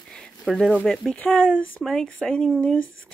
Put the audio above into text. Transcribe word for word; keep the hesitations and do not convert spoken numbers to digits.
for a little bit because my exciting news is